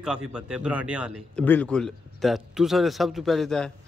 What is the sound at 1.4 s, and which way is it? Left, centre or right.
A man's voice, centre.